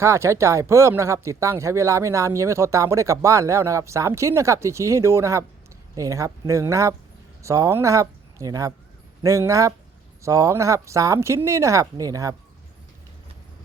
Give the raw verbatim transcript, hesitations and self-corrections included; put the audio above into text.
ค่าใช้จ่ายเพิ่มนะครับ ติดตั้งใช้เวลาไม่นานเมียไม่โทรตามก็ได้กลับบ้านแล้วนะครับสามชิ้นนะครับที่ชี้ให้ดูนะครับ นี่นะครับหนึ่งนะครับสองนะครับนี่นะครับหนึ่งนะครับสองนะครับสามชิ้นนี้นะครับนี่นะครับ